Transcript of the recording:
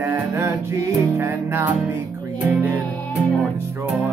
Energy cannot be created or destroyed.